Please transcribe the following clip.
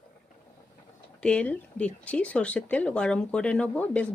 তেল দিচ্ছি, সর্ষের তেল গরম করে নেব বেশ।